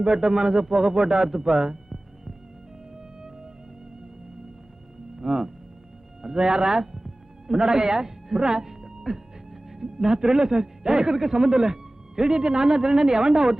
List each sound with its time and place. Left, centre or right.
0.0 s a man's voice: centre
1.3 s music: centre
5.1 s a man's voice: centre